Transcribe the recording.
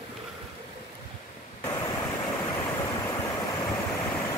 (no speech)